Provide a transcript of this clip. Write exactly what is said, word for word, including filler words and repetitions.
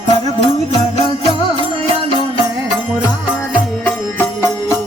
પ્રભુ દર્શન આલો ને મુરારી.